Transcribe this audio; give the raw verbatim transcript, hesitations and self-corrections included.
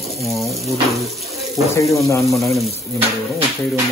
ஒரு ஒரு சைடு வந்து ஆன் பண்ணாங்க இந்த மாதிரி வரும். ஒரு சைடு வந்து.